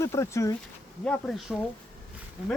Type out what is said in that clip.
Працюють, я прийшов. Ми